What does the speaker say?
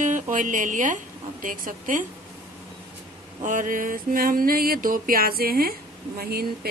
Oil ले लिया है, आप देख सकते हैं। और इसमें हमने ये 2 प्याजें हैं महीन।